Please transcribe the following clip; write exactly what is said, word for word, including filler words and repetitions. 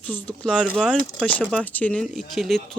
Tuzluklar var. Paşabahçe'nin ikili.